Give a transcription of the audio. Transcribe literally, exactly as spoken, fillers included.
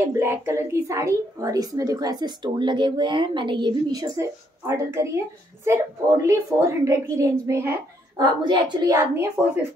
Black colour की साड़ी और इसमें देखो ऐसे स्टोन लगे हुए हैं। मैंने ये भी मीशो से ऑर्डर करी है, सिर्फ only four hundred की रेंज में है। आ, मुझे एक्चुअली याद नहीं है फोर फिफ्टी।